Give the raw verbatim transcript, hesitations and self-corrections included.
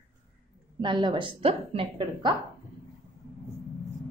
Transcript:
നല്ല വശത്ത് നെക്ക് എടുക്കാം.